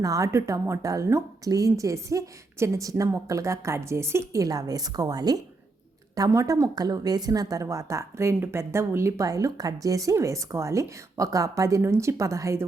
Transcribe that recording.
నాటు టమోటాలను క్లీన్ చేసి చిన్న చిన్న ముక్కలుగా కట్ చేసి ఇలా వేసుకోవాలి. టమోటా ముక్కలు వేసిన తర్వాత 2 పెద్ద ఉల్లిపాయలు కట్ చేసి వేసుకోవాలి. ఒక 10 నుంచి 15.